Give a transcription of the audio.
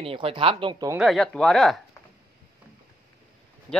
นี่ข้อยถามตรงๆ เด้อ อย่าตั๋วเด้อ อย่า